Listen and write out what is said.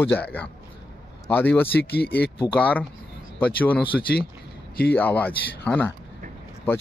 जाएगा। आदिवासी की एक पुकार, पांचवीं अनुसूची की आवाज़, है ना।